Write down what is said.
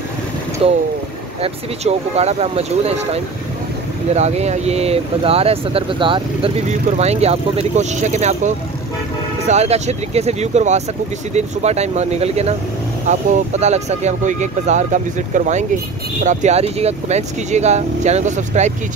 तो MCB चौक ओकाड़ा पे हम मौजूद हैं इस टाइम, इधर आ गए हैं। ये बाज़ार है सदर बाज़ार, उधर भी व्यू करवाएंगे आपको। मेरी कोशिश है कि मैं आपको बाज़ार का अच्छे तरीके से व्यू करवा सकूँ किसी दिन सुबह टाइम निकल के ना, आपको पता लग सके। आपको एक एक बाज़ार का विज़िट करवाएंगे। और आप तैयार रहिएगा, कमेंट्स कीजिएगा, चैनल को सब्सक्राइब कीजिए।